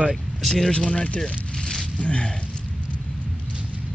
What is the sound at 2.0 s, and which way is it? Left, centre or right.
Speech, left.